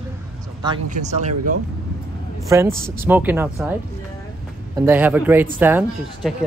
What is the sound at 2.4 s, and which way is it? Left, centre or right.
A woman's voice, centre.